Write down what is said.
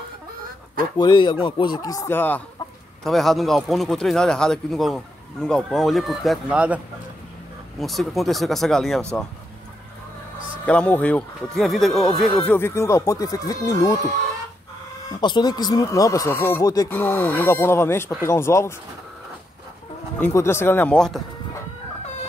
Procurei alguma coisa aqui se tava errado no galpão, não encontrei nada errado aqui no galpão. Olhei pro teto, nada. Não sei o que aconteceu com essa galinha, pessoal. Sei que ela morreu. Eu tinha vindo, eu vi aqui no galpão, tinha feito 20 minutos. Não passou nem 15 minutos não, pessoal. Eu voltei aqui no galpão novamente para pegar uns ovos. E encontrei essa galinha morta.